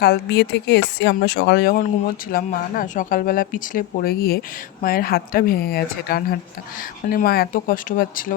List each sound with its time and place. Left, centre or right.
0.0 s speech: left